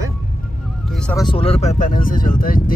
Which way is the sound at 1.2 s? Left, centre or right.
Centre.